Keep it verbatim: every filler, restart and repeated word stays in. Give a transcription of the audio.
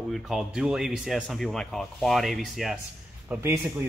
We would call dual A V C S, some people might call it quad A V C S, but basically